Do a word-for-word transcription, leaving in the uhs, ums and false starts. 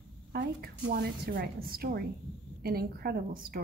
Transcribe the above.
Ike wanted to write a story, an incredible story.